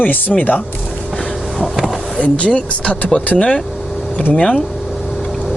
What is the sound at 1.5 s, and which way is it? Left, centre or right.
Vehicle, centre.